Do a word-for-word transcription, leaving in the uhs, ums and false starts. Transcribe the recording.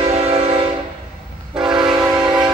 (no speech)